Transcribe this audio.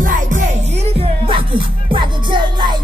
Like that. Get it, girl. Rock it, rock it just like.